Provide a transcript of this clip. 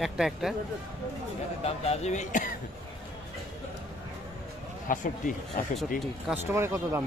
একটা একটা দাম চাচ্ছি 67। 67। কাস্টমারের কত দাম?